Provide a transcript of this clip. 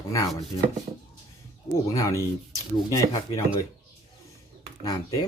บักนาวกันพี่น้อง โอ้ บักนาวนี่ลูกใหญ่คักพี่น้องเอ้ย น้ำเต็ม